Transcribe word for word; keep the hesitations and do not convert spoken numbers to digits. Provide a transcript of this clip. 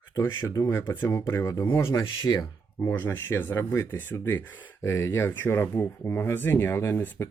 Хто що думає по цьому приводу? Можна ще, можна ще зробити сюди. Е, Я вчора був у магазині, але не спитав.